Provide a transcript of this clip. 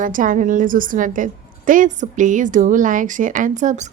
ఛానల్ని చూస్తున్నట్లయితే so please do like, share and subscribe.